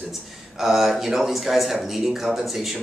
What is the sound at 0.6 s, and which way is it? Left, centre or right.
Speech, centre.